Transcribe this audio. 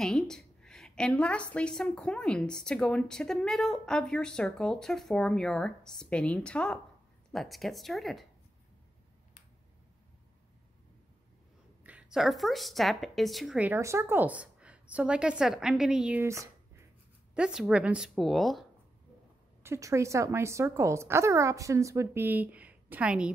Paint, and lastly, some coins to go into the middle of your circle to form your spinning top. Let's get started. So our first step is to create our circles. So like I said, I'm going to use this ribbon spool to trace out my circles. Other options would be tiny